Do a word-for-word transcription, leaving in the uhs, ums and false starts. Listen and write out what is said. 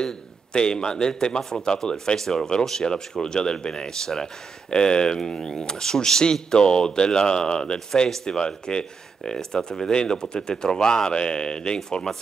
Tema, nel tema affrontato del festival, ovvero sia la psicologia del benessere. Eh, sul sito della, del festival che eh, state vedendo potete trovare le informazioni.